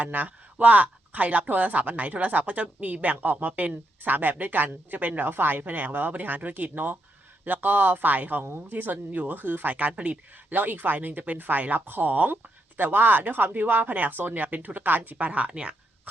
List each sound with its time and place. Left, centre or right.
0.0 s speech: right